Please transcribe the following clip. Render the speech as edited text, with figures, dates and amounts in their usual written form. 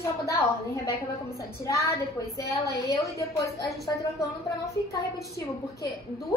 Vamos dar ordem. Rebeca vai começar a tirar, depois ela, eu, e depois a gente vai trocando pra não ficar repetitivo, porque duas